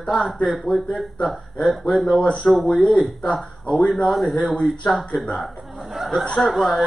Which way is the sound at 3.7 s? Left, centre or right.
Left.